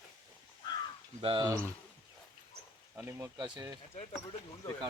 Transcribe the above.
आणि मग असे ते.